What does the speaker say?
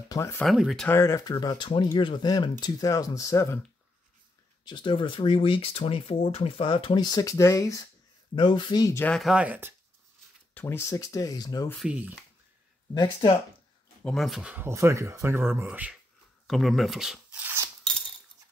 Finally retired after about 20 years with them in 2007. Just over 3 weeks, 24, 25, 26 days. No fee, Jack Hyatt. 26 days, no fee. Next up. Well, Memphis. Well, thank you. Thank you very much. Come to Memphis.